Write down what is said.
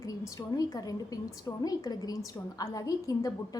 Green stone, ఇక్కడ రెండు pink stone, ఇక్కడ గ్రీన్ స్టోన్, అలాగే కింద బుట్ట.